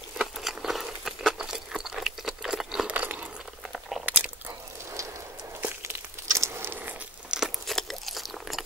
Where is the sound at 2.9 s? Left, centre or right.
Right.